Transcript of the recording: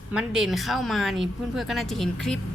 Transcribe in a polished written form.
มันเด่นเข้ามานี่เพื่อนๆก็น่าจะเห็นคลิป